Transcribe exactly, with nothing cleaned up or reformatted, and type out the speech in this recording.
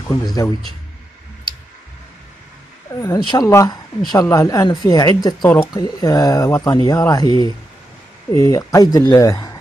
يكون مزدوج. إن شاء الله إن شاء الله الآن فيها عدة طرق وطنية راهي قيد.